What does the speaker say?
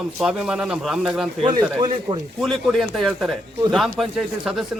ನಮ್ಮ ಸ್ವಾಭಿಮಾನ, ನಮ್ಮ ರಾಮನಗರ ಅಂತ ಹೇಳ್ತಾರೆ. ಕೂಲಿ ಕೊಡಿ ಅಂತ ಹೇಳ್ತಾರೆ. ಗ್ರಾಮ ಪಂಚಾಯತಿ ಸದಸ್ಯನ.